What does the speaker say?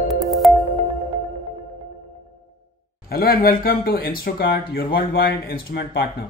Hello and welcome to Instrukart, your worldwide instrument partner.